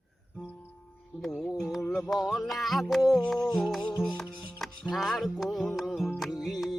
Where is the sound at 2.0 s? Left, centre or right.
Centre.